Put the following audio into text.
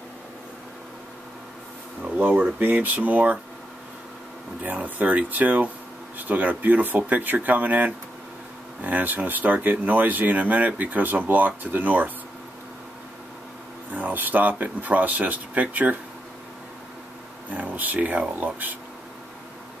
I'm going to lower the beam some more. We're down to 32. Still got a beautiful picture coming in. And it's going to start getting noisy in a minute because I'm blocked to the north. And I'll stop it and process the picture, and we'll see how it looks.